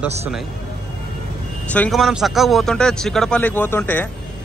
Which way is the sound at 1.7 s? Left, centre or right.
Centre.